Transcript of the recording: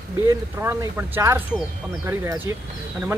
બે ત્રણ નહીં પણ ચાર શો અમે કરી રહ્યા છીએ અને મને.